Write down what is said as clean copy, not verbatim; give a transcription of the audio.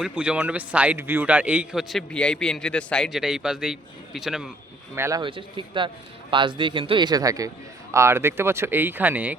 পুজো মণ্ডপের সাইড ভিউটা। আর এই হচ্ছে ভিআইপি এন্ট্রিদের সাইড, যেটা এই পাশ দিয়েই পিছনে মেলা হয়েছে, ঠিক তার পাশ দিয়ে কিন্তু এসে থাকে। আর দেখতে পাচ্ছ এইখানে।